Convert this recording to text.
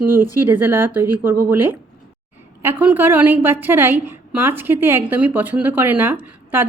নিয়েছি রেজালা তৈরি করব বলে। এখনকার অনেক বাচ্চারাই মাছ খেতে একদমই পছন্দ করে না। তাদের।